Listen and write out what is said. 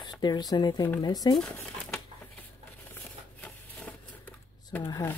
there's anything missing. So I have